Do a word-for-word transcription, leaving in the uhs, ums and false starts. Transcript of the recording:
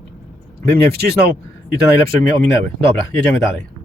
By mnie wcisnął i te najlepsze mnie ominęły. Dobra, jedziemy dalej.